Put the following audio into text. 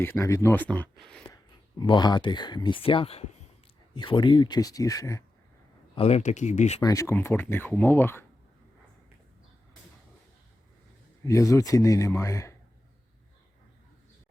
Їх на відносно багатих місцях і хворіють частіше, але в таких більш-менш комфортних умовах в'язу ціни немає.